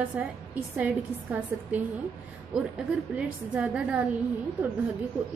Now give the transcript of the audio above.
सा इस साइड खिसका सकते हैं और अगर प्लेट्स ज़्यादा डालनी है तो धागे को।